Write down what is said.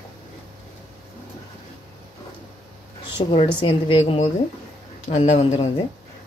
சுகரோடு சேர்ந்து வேகும்போது நல்லா வந்துடும் அது.